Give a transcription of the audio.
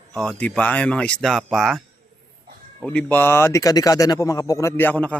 Oh, di ba? May mga isda pa. Oh, di ba? Dekada-dekada na po mga kapoknat, hindi ako naka.